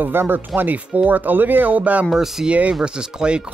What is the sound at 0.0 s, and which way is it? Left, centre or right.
Speech, right.